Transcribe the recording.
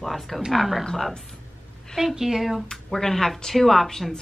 Flossco Fabric Clubs. Thank you. We're gonna have two options